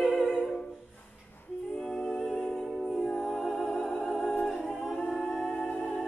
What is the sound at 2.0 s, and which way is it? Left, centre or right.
Humming, centre.